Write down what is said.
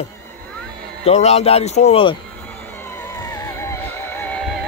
Go around Daddy's four-wheeler.